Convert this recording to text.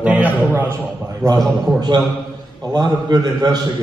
Day after Roswell, of course. Well, a lot of good investigators.